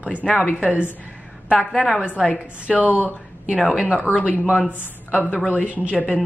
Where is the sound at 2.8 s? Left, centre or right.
Right.